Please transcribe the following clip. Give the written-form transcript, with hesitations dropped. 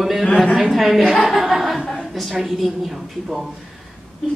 Women, but at nighttime they start eating people.